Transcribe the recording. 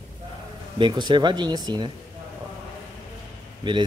Bem conservadinha assim, né? Beleza.